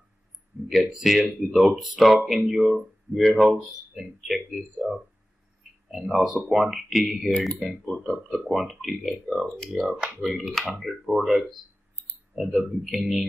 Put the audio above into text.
Get sales without stock in your warehouse, then check this up. And also quantity, here you can put up the quantity, like we are going with 100 products at the beginning.